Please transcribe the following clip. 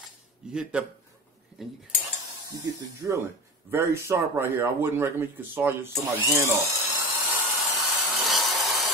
You hit that and you get the drilling. Very sharp right here. I wouldn't recommend you could saw somebody's hand off.